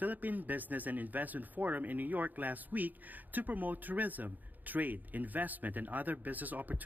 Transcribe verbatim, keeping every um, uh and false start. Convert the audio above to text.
Philippine Business and Investment Forum in New York last week to promote tourism, trade, investment, and other business opportunities.